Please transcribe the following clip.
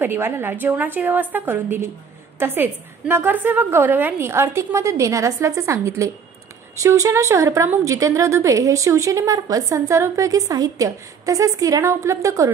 परिवाराला जेवणाची व्यवस्था करून दिली. तसेच नगरसेवक गौरव यांनी आर्थिक मदत देणार असल्याचे सांगितले. शिवसेना शहर प्रमुख जितेंद्र दुबे हे शिवसेनेमार्फत संसारोपयोगी साहित्य तसेच किराणा उपलब्ध करून.